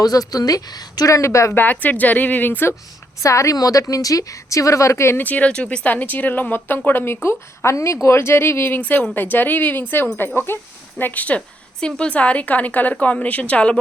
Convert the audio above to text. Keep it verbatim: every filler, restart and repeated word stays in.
వస్తుంది చూడండి. Back side zari weavings. Sari మొదటి నుంచి చివరి వరకు ఎన్ని చీరలు చూపిస్తే అన్ని చీరల్లో మొత్తం కూడా మీకు అన్ని గోల్డ్ జరీ వీవింగ్సే ఉంటాయి, జరీ వీవింగ్సే ఉంటాయి. Okay, next simple sari కానీ కలర్ కాంబినేషన్ చాలా.